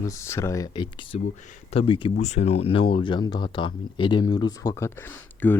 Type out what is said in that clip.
Sıraya etkisi bu. Tabii ki bu sene ne olacağını daha tahmin edemiyoruz fakat.